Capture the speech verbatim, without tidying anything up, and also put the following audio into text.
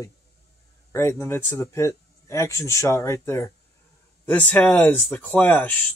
Right in the midst of the pit. Action shot right there. This has the Clash.